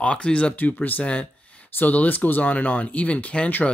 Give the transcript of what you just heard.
Oxy's up 2%. So the list goes on and on. Even Cantra